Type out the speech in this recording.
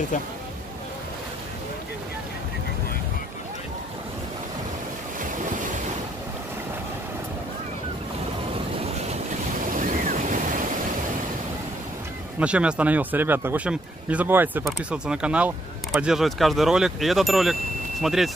На чем я остановился, ребята? В общем, не забывайте подписываться на канал, поддерживать каждый ролик. И этот ролик смотреть.